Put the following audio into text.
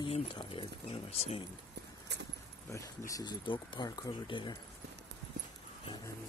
I am tired, what am I saying? But this is a dog park over there. And